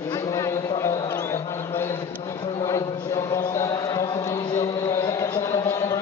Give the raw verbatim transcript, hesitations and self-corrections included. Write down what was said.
The hundred metres is coming through well with Michelle Foster. Foster, New Zealand goes up the track.